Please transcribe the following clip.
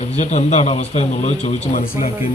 ചേട്ടൻ എന്താണ് അവസ്ഥ എന്നുള്ളത് ചോദിച്ച് മനസ്സിലാക്കിയതിന്.